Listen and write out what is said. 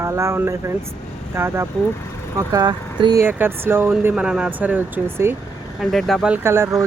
చాలా ఉన్నాయి ఫ్రెండ్స్. దాదాపు ఒక 3 ఏకర్స్లో ఉంది మన నర్సరీ వచ్చేసి. అంటే డబల్ కలర్.